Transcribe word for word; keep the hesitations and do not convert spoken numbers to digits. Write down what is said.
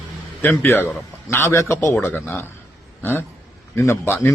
M P ಆಗೋರಪ್ಪ. ನಾವ್ ಯಾಕಪ್ಪ ಓಡೋಗಣ? ಆ? ನಿನ್ನ ಬ ನಿನ್ನ.